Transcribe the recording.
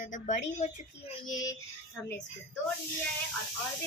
ज़्यादा बड़ी हो चुकी है ये, तो हमने इसको तोड़ लिया है और भी।